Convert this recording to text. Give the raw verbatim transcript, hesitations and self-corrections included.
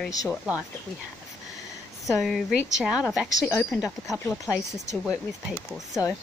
Short life that we have. So reach out. I've actually opened up a couple of places to work with people. So.